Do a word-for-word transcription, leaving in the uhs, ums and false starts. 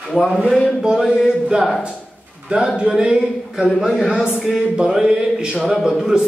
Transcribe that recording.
و میایم بالای that. That یعنی کلمه هست که برای اشاره به دور.